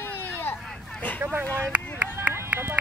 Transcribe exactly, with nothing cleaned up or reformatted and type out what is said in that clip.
Come back, Lion. Come back.